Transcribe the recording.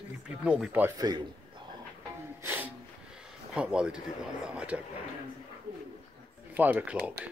You normally by feel. Quite why they did it like that, I don't know. 5 o'clock.